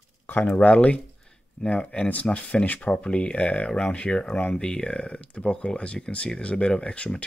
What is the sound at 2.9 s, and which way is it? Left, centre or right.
Speech, left.